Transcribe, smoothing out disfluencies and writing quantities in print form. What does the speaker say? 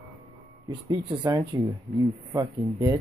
You're speechless, aren't you? You fucking bitch.